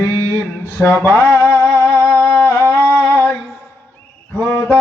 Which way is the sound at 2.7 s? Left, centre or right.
Left.